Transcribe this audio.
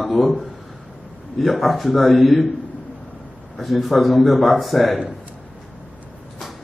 E a partir daí a gente fazer um debate sério.